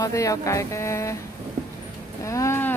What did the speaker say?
我都有計嘅。啊！